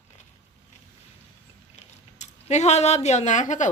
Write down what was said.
ไม่ทอดรอบเดียวนะ ถ้าเกิด